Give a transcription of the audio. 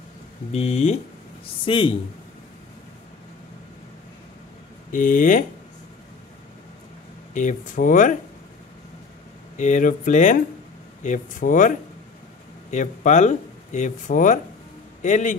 B, C. A for aeroplane, A for apple, A for.